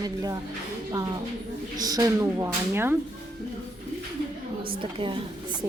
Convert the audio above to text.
Для шинування. Ось таке.